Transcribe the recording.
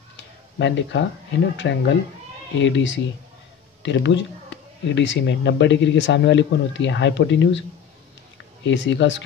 मैंने लिखा in triangle ADC, त्रिभुज ADC में 90 डिग्री के सामने वाली कौन होती है, हाइपोटेन्यूज, AC का।